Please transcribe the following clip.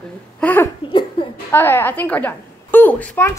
Okay, I think we're done. Ooh, sponsor.